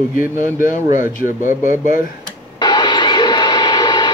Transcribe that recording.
Getting on down, Roger. Bye, bye, bye.